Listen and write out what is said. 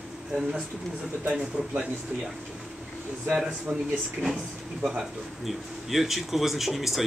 Наступне запитання про платні стоянки. Зараз вони є скрізь і багато. Ні. Є чітко визначені місця.